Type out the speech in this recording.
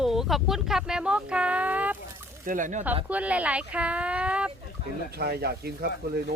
ขอบคุณครับแม่โมกครับ เจออะไรเนี่ย ขอบคุณหลาย ๆ ครับ เห็นลูกชายอยากกินครับก็เลย